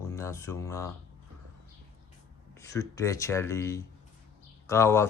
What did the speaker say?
Ondan sonra süt reçeli, kahvaltı.